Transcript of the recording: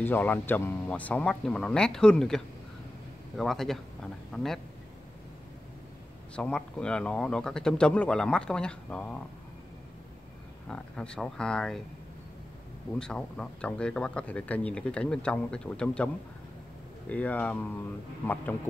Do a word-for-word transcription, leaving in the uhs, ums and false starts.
Giò lan trầm mà sáu mắt nhưng mà nó nét hơn được kia. Các bác thấy chưa? À này, nó nét sáu mắt, có nghĩa là nó đó các cái chấm chấm nó gọi là mắt các bác nhá. Đó. sáu hai bốn sáu đó, trong cái các bác có thể để nhìn được cái cánh bên trong, cái chỗ chấm chấm, cái um, mặt trong.